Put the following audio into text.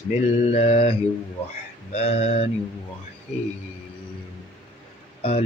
Bismillahirrahmanirrahim.